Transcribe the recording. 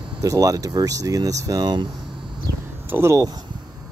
There's a lot of diversity in this film. It's a little